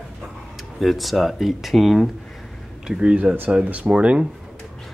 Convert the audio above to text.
It's 18 degrees outside this morning.